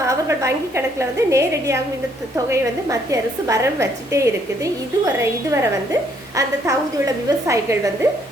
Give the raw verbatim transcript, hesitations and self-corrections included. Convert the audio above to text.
அவர்கள் வங்கி கணக்கில் வந்து நேரடியாக இந்த தொகையை வந்து மத்திய அரசு வரவு வச்சுட்டே இருக்குது. இதுவரை இதுவரை வந்து அந்த தகுதியுள்ள விவசாயிகள் வந்து.